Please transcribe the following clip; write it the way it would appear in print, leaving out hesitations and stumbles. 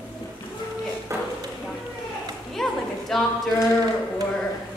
Yeah, like a doctor or